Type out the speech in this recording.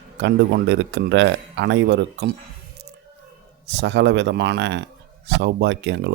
கண்டு கொண்டிருக்கின்ற அனைவருக்கும் சகலவிதமான சௌபாக்கியங்களும்.